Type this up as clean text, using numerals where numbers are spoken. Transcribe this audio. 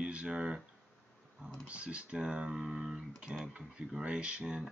User, system, configuration.